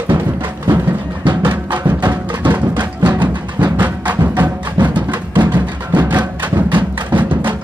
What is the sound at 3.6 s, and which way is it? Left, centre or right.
Music, right.